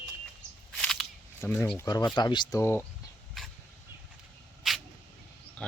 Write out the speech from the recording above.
તમને હું ઘર બતાવીશ તો.